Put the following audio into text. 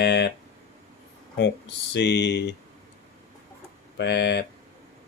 8 6 4 8